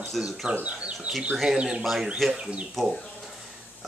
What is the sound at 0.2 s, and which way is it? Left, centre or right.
Speech, centre.